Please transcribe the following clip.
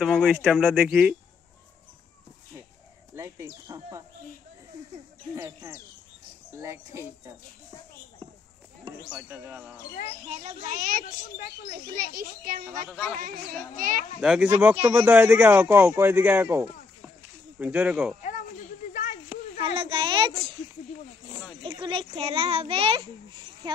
তোমাকে স্ট্যাম্পটা দেখি। Hello guys, এগুলো স্ট্যাম্প হয়েছে। দাও কিছু বক্তব্য দাও, এদিকে কও, কও এদিকে কও, জোরে কও। হ্যালো গাইস, এগুলো খেলা হবে।